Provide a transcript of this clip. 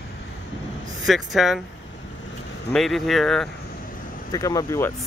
6:10, made it here. I think I'm gonna be, what,